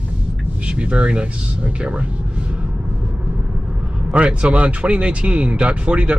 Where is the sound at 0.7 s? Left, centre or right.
Right.